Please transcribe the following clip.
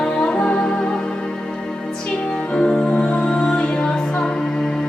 너와 친구여서.